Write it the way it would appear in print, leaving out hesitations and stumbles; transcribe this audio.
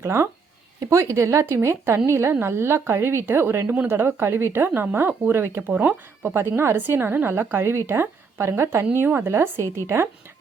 இப்போ இது எல்லாத்தையுமே தண்ணியில் நல்லா கழுவிட்டு ஒரு 2-3 தடவை கழுவிட்டு நாம் ஊற வைக்க போகிறோம். இப்போ பார்த்திங்கன்னா அரிசியை நான் நல்லா கழுவிட்டேன். பாருங்கள், தண்ணியும் அதில் சேர்த்திட்டேன்.